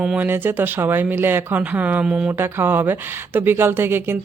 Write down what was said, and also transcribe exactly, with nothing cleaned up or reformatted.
মোমো এনেছে, তো সবাই মিলে এখন মোমোটা খাওয়া হবে। তো বিকাল থেকে কিন্তু।